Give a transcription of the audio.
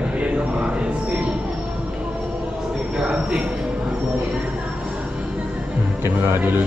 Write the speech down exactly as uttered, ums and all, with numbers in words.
Hmm, kamera dia dulu.